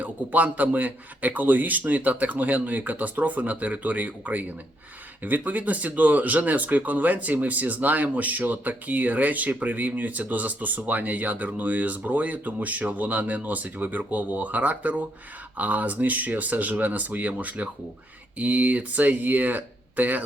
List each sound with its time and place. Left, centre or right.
0.0 s speech: right